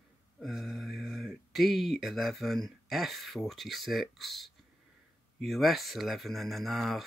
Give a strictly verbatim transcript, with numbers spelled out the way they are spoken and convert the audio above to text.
Uh, D eleven, F forty-six, U S eleven and an R.